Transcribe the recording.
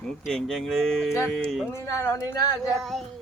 หนูเก่งจังเลย ตรงนี้นะเรานี่นะเจ็ด